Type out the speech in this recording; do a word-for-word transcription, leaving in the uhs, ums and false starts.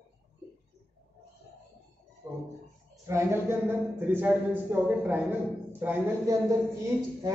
तो ट्रायंगल के अंदर three side means क्या हो गया? ट्रायंगल। ट्रायंगल के अंदर ईच।